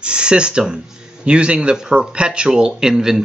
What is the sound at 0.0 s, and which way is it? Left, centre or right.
Speech, right.